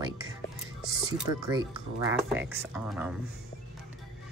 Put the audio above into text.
Like super great graphics on them.